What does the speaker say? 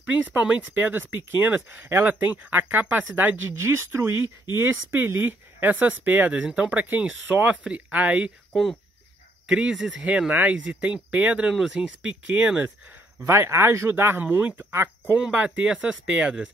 Principalmente pedras pequenas, ela tem a capacidade de destruir e expelir essas pedras. Então, para quem sofre aí com crises renais e tem pedra nos rins pequenas, vai ajudar muito a combater essas pedras.